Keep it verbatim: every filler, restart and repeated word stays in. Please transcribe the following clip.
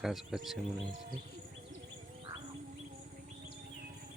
কাজ করছে মনে হচ্ছে।